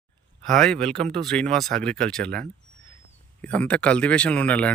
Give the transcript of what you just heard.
Hi, welcome to Srinivas agriculture land. ఇదంతా కల్టివేషన్లో ఉన్న land.